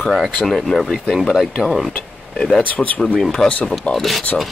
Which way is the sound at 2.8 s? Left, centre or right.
Centre.